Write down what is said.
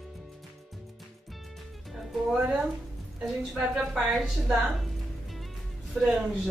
Agora a gente vai pra parte da franja.